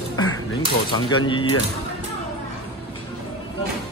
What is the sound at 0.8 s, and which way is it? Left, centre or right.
Speech, centre.